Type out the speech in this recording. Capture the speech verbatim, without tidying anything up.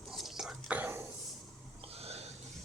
Так.